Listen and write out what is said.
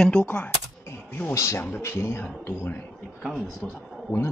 多块，哎，比我想的便宜很多呢。你刚刚的是多少？我那。